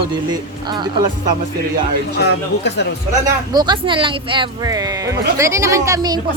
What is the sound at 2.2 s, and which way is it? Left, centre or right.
Speech, left.